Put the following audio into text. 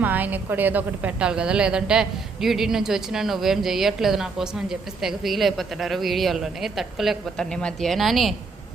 మా ఆయనకి కూడా ఏదో ఒకటి పెట్టాలి కదా, లేదంటే డ్యూటీ నుంచి వచ్చినా నువ్వేం చెయ్యట్లేదు నా కోసం అని చెప్పేసి తెగ ఫీల్ అయిపోతున్నారు వీడియోలోనే, తట్టుకోలేకపోతాను ఈ మధ్య. నాని.